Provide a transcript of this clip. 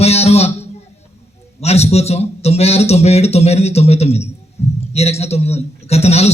96వ వార్షికోత్సవం 96, 97, 98, 99 ఈ రకంగా 9 గత 4.